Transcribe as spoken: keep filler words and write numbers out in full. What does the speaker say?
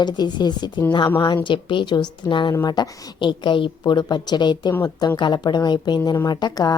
తీసేసి తిందామా అని చెప్పి చూస్తున్నాను అనమాట. ఇక ఇప్పుడు పచ్చడి అయితే మొత్తం కలపడం అయిపోయిందనమాట.